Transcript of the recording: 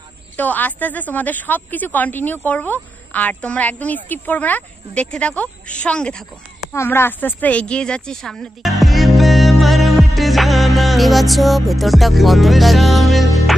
তো আস্তে আস্তে তোমাদের সব কিছু কন্টিনিউ করব, আর তোমরা একদম স্কিপ করবে না, দেখতে থাকো, সঙ্গে থাকো। আমরা আস্তে আস্তে এগিয়ে যাচ্ছি সামনের দিকে। দেখতে পাচ্ছ ভেতরটা কতটা ভিড়।